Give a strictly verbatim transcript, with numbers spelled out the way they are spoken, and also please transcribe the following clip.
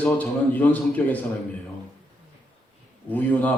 저는 이런 성격의 사람이에요. 우유나.